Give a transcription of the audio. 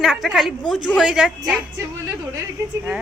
নাকটা খালি বুচু হয়ে যাচ্ছে। বলে ধরে রেখেছি।